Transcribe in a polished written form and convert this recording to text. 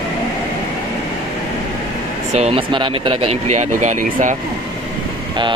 So mas marami talagang empleyado galing sa